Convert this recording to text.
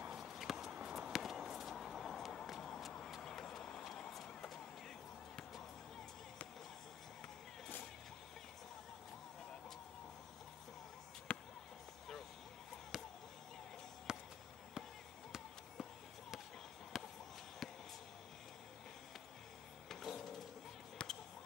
Zero.